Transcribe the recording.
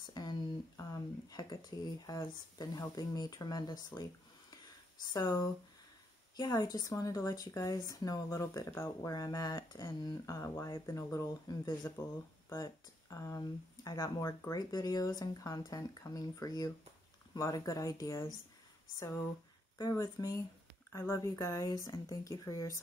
And Hekate has been helping me tremendously. So yeah, I just wanted to let you guys know a little bit about where I'm at and why I've been a little invisible. But I got more great videos and content coming for you. A lot of good ideas. So bear with me. I love you guys and thank you for your support.